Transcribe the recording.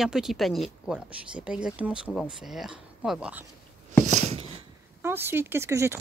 Un petit panier. Voilà, je ne sais pas exactement ce qu'on va en faire. On va voir. Ensuite, qu'est-ce que j'ai trouvé?